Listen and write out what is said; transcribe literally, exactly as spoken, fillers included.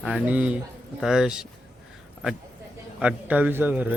आणि आता श- अठ- अठ्ठावीस घर.